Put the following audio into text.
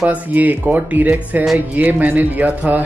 पास ये एक और टीरेक्स है, ये मैंने लिया था।